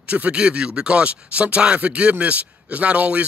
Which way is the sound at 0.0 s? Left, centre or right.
Right.